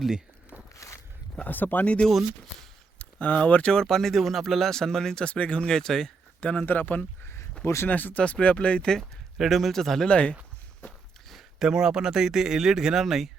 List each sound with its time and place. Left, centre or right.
0.7 s walk: left
1.5 s speech: left
1.8 s speech: left
2.0 s speech: centre
3.0 s speech: left; by 5.2 s centre
5.2 s speech: left
6.4 s speech: left
6.7 s speech: left
9.4 s speech: centre
10.1 s speech: left
11.3 s a sound: centre
11.7 s speech: centre